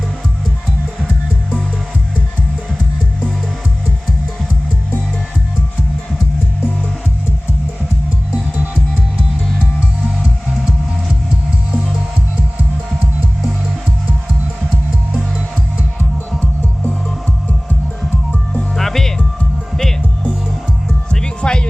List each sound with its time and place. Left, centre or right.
18.8 s music: centre
21.1 s music: left